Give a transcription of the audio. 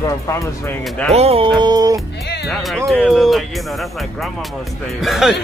Promise ring and that. Oh. That right there look like, you know, that's like grandmama's thing. Right.